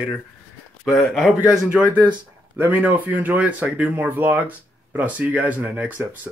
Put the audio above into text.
But I hope you guys enjoyed this. Let me know if you enjoy it so I can do more vlogs. But I'll see you guys in the next episode.